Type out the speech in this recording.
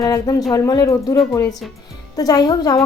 আর একদম ঝলমলে রোদ্দুরও পড়েছে। তো যাই হোক, জামা।